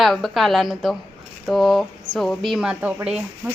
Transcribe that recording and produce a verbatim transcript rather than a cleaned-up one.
બકાલાનું તો. તો જો બીમાં તો આપણે.